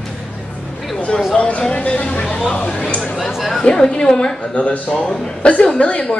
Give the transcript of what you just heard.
Yeah, we can do one more. Another song? Let's do a million more.